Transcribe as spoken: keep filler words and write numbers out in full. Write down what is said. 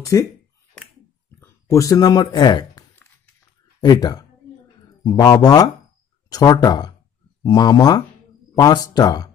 Question number এক, এটা বাবা ছটা, মামা পাঁচটা।